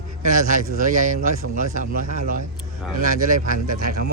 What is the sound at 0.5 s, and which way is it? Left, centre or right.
A man's voice, right.